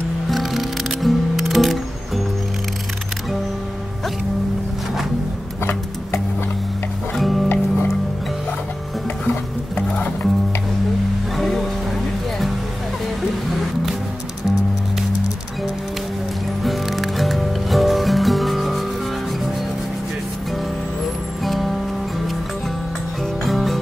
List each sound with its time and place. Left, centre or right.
0.3 s music: centre
5.6 s music: left
7.2 s music: centre
7.4 s music: left
9.2 s stir: left
11.3 s music: centre
16.6 s music: centre
21.5 s music: centre
23.4 s music: centre